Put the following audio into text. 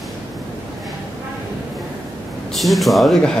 其实主要这个还。